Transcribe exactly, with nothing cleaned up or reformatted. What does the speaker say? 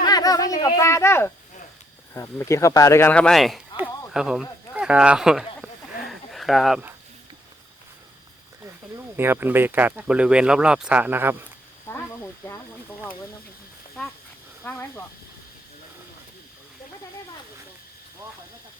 มาเด้อมากินข้าวปลาเด้อ ครับมากินข้าวปลาด้วยกันครับไอ้ ครับผมครับ ครับ นี่ครับเป็นบรรยากาศบริเวณรอบๆสระนะครับ มาหูจ้ามันก็ว่าไว้นะ วางไว้ก่อน